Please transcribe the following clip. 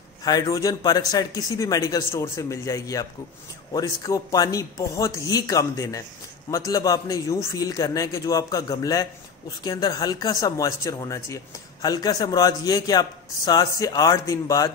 Hydrogen peroxide किसी भी medical store से मिल जाएगी आपको, और इसको पानी बहुत ही कम देना है। मतलब आपने यूं फील करना है कि जो आपका गमला है उसके अंदर हल्का सा मॉइस्चर होना चाहिए। हल्का सा मुराद ये कि आप 7 से 8 दिन बाद।